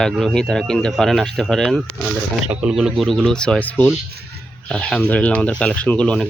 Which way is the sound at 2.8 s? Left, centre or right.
Centre.